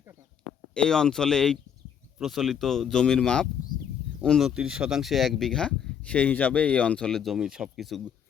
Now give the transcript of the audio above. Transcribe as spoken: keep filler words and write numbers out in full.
এই অঞ্চলে এই প্রচলিত জমির মাপ উনত্রিশ শতাংশে এক বিঘা, সেই হিসাবে এই অঞ্চলের জমির সব কিছু।